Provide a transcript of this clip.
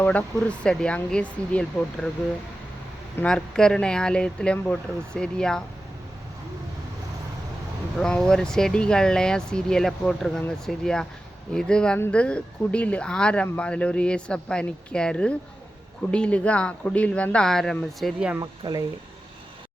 குருசடி அங்கேயே சீரியல் போட்டிருக்கு. நற்கருணை ஆலயத்துலேயும் போட்டிருக்கு. சரியா? அப்புறம் ஒவ்வொரு செடிகள்லையும் சீரியலை போட்டிருக்காங்க. சரியா? இது வந்து குடில் ஆரம்பம். அதில் ஒரு ஏசப்பா நிற்காரு. குடில் வந்து ஆரம்பம். சரியா மக்களே?